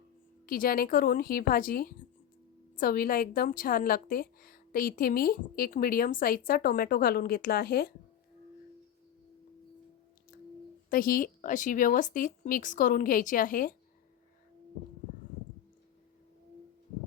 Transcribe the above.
की जेणेकरून ही भाजी चवीला एकदम छान लागते. तर इथे मी एक मीडियम साईजचा टोमॅटो घालून घेतला आहे. तर ही अशी व्यवस्थित मिक्स करून घ्यायची आहे.